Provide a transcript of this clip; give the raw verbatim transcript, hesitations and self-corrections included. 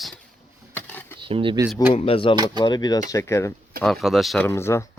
Şimdi biz bu mezarlıkları biraz çekelim arkadaşlarımıza.